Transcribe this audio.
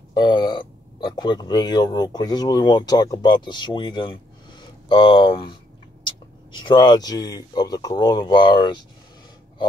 A quick video real quick. Just really want to talk about the Sweden strategy of the coronavirus.